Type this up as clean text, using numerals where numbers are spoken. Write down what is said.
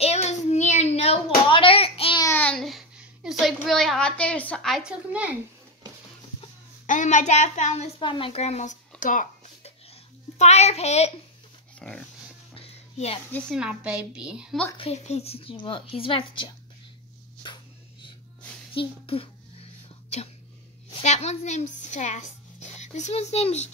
It was near no water and it was like really hot there, so I took him in. And then my dad found this by my grandma's fire pit. Fire. Yeah, this is my baby. Look, pay attention. Look, he's about to jump. See, jump. That one's name's Fast. This one's name's